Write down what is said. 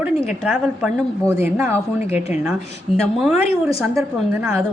நீங்கள் ட்ராவல் பண்ணும்போது என்ன ஆகும்னு கேட்டேன்னா, இந்த மாதிரி ஒரு சந்தர்ப்பம் வந்துன்னா அதை.